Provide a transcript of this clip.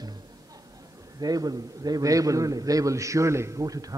They will surely go to town.